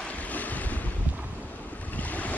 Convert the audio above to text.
(no speech)